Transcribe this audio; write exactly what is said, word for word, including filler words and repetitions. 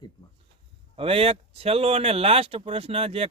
હવે એક છેલ્લો અને લાસ્ટ પ્રશ્ન જે.